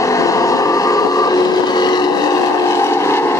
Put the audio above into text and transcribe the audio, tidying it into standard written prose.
(no speech)